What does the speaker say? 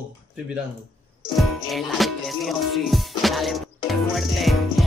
Estoy pirando. En la depresión, sí, dale fuerte.